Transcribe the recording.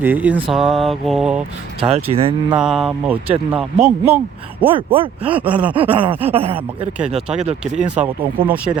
인사하고 잘 지냈나 뭐 어쨌나 멍멍 월월 막 이렇게 이제 자기들끼리 인사하고 똥구멍 쉐리.